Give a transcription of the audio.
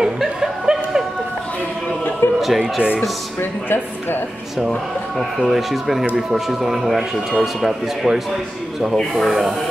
The JJ's. So hopefully, she's been here before. She's the one who actually told us about this place. So hopefully.